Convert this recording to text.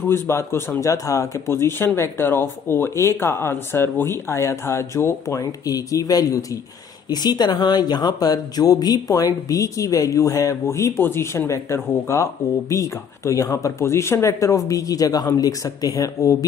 इस बात को समझा था कि position vector of OA का आंसर वही आया था जो पॉइंट A की वैल्यू थी। इसी तरह यहाँ पर जो भी पॉइंट B की वैल्यू है वही पोजीशन वेक्टर होगा OB का। तो यहाँ पर position vector of B की जगह हम लिख सकते हैं OB।